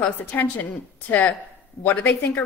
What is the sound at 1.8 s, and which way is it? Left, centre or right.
Speech, left.